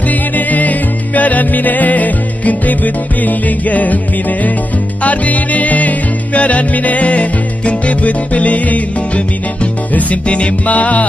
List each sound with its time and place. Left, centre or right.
0.1 s music: left